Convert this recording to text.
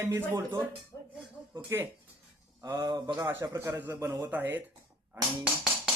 मीच बोलतो. ओके, बघा, अशा प्रकारे बनवत आहेत आणि.